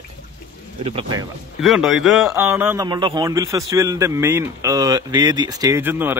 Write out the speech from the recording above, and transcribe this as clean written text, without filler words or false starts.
ഒരു പ്രത്യേകത. ഇത് കണ്ടോ, ഇത് ആണ് നമ്മളുടെ ഹോൺബിൽ ഫെസ്റ്റിവലിന്റെ മെയിൻ വേദി, സ്റ്റേജ് എന്ന് പറയുന്നത്.